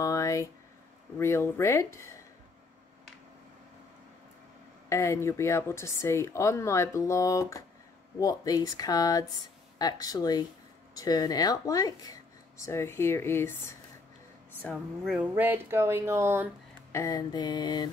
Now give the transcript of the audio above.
My Real Red, and you'll be able to see on my blog what these cards actually turn out like. So here is some real red going on, and then